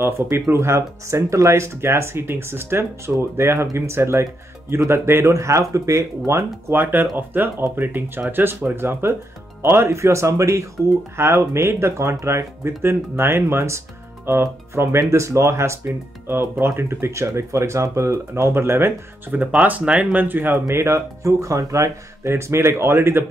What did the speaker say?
For people who have centralized gas heating system, so they have given said like, you know, that they don't have to pay 1/4 of the operating charges, for example. Or if you are somebody who have made the contract within 9 months from when this law has been brought into picture, like for example, November 11. So if in the past 9 months you have made a new contract, then it's made like already the